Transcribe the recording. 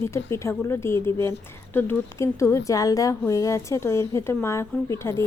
ভেতর পিঠাগুলো দিয়ে দিবে। তো দুধ কিন্তু জাল দেওয়া হয়ে গেছে, তো এর ভেতর মা এখন পিঠা দিয়ে।